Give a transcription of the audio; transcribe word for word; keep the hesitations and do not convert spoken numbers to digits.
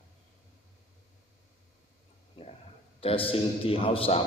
แต่สิ่งที่เฮาสา